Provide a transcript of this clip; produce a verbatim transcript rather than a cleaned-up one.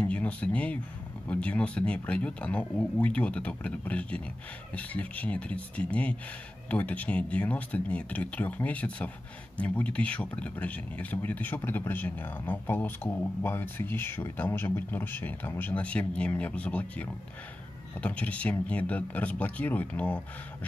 девяносто дней, девяносто дней пройдет, оно уйдет, это предупреждение. Если в течение тридцати дней, то точнее девяноста дней, три, трех месяцев, не будет еще предупреждения. Если будет еще предупреждение, оно в полоску убавится еще, и там уже будет нарушение, там уже на семь дней меня заблокируют. Потом через семь дней разблокируют, но